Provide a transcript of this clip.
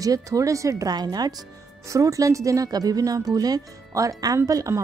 थोड़े से dry nuts, fruit lunch देना कभी भी ना भूलें और एम्पल।